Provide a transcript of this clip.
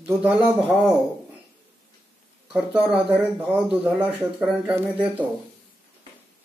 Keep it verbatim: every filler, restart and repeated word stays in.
दुधाला भाव, खर्चावर आधारित भाव दुधाला शेतकऱ्यांच्या आम्ही देतो.